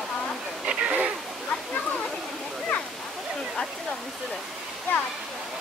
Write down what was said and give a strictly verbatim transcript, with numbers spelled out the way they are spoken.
あっちの方のメスなのか。うん、あっちのメスだよ。じゃああっち。